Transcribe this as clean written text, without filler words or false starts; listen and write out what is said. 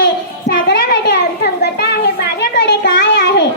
सागराकडे अथांगता आहे, माझ्याकडे काय आहे?